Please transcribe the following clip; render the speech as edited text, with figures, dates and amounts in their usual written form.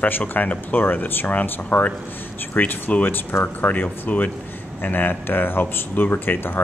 Special kind of pleura that surrounds the heart, secretes fluids, pericardial fluid, and that helps lubricate the heart.